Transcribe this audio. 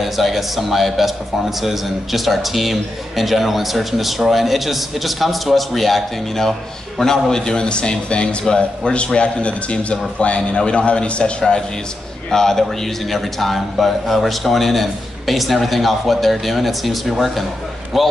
Is, I guess, some of my best performances and just our team in general in Search and Destroy. And it just comes to us reacting, you know. We're not really doing the same things, but we're just reacting to the teams that we're playing. You know, we don't have any set strategies that we're using every time, but we're just going in and basing everything off what they're doing. It seems to be working. Well,